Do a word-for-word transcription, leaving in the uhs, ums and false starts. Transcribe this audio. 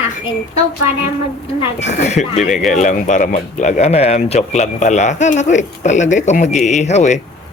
Akin to para mag-vlog. Binigay lang para mag-vlog. Ano yan? Joke lang pala. Akala ko eh, talaga ikaw mag-iihaw eh.